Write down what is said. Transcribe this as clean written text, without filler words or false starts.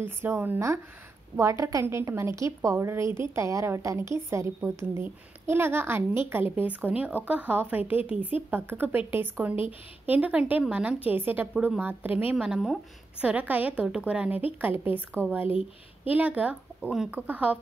లో ఉన్న water content మనకి పౌడర్ ఇది తయారవటానికి సరిపోతుంది. ఇలాగా అన్నీ కలిపేసుకొని ఒక హాఫ్ అయితే తీసి పక్కకు పెట్టేసుకోండి. ఎందుకంటే మనం చేసేటప్పుడు మాత్రమే మనము సొరకాయ తోటకూర అనేది కలిపేసుకోవాలి. ఇలాగా ఇంకొక హాఫ్.